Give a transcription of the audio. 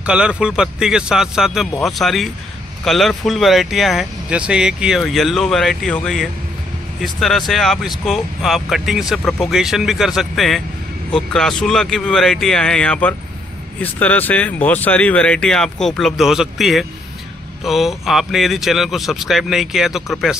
Colourful पत्ती के साथ साथ में बहुत सारी कलरफुल वैरायटियां हैं, जैसे एक ये येलो वैरायटी हो गई है। इस तरह से आप इसको आप कटिंग से प्रोपोगेशन भी कर सकते हैं। और क्रासुला की भी वैरायटियां हैं यहाँ पर। इस तरह से बहुत सारी वैरायटियाँ आपको उपलब्ध हो सकती है। तो आपने यदि चैनल को सब्सक्राइब नहीं किया है तो कृपया।